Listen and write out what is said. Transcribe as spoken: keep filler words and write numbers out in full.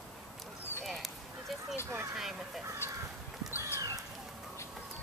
There. He just needs more time with it.